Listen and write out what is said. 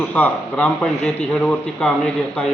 नुसार ग्रामपंचायती हेडवरती कामे घेता.